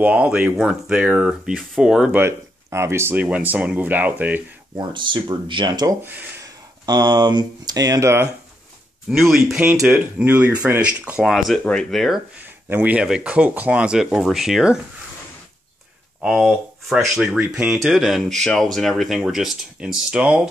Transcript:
Wall. They weren't there before, but obviously when someone moved out, they weren't super gentle. And newly painted, newly finished closet right there. Then we have a coat closet over here, all freshly repainted, and shelves and everything were just installed.